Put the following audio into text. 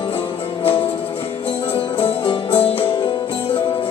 (no speech)